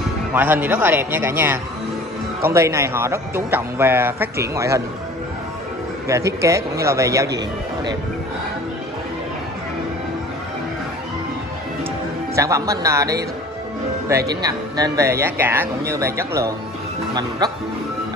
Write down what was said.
Ngoại hình thì rất là đẹp nha cả nhà. Công ty này họ rất chú trọng về phát triển ngoại hình, về thiết kế cũng như là về giao diện rất là đẹp. Sản phẩm mình đi về chính ngạch nên về giá cả cũng như về chất lượng mình rất